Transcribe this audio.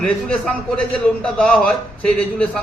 Resolution করে যে লোনটা দেওয়া হয়, সেই রেজুলেশন।